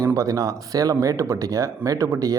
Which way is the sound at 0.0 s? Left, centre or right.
Right.